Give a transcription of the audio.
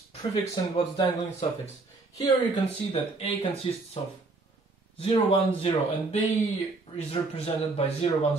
Prefix and what's dangling suffix. Here you can see that A consists of 0, 1, 0 and B is represented by 0, 1,